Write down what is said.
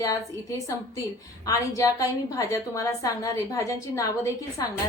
आज इथे संपतील आणि ज्या काही मी भाज्या तुम्हाला सांगणार आहे, भाज्यांची नावं देखील सांगणार.